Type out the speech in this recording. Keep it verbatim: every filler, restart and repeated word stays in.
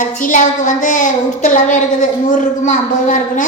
சீலாவுக்கு வந்து உருத்தலாவே இருக்குது, நூறு இருக்குமா ஐம்பது ரூபா இருக்குன்னு.